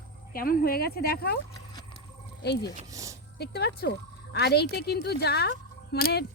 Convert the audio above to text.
কেমন হয়ে গেছে দেখাও, এই যে দেখতে পাচ্ছ। আর এইটা কিন্তু যা মানে।